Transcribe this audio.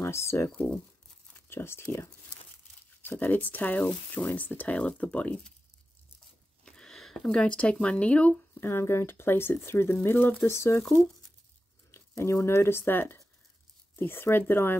Nice circle just here, so that its tail joins the tail of the body. I'm going to take my needle and I'm going to place it through the middle of the circle, and you'll notice that the thread that I